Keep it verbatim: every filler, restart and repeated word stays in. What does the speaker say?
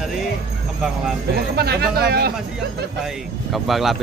Dari Kembang Lambe. Kembang Lambe masih yang terbaik. Kembang Lambe.